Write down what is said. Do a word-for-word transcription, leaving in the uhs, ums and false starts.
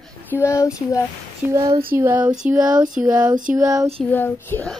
Zero, zero, zero, zero, zero, zero, zero, zero, zero.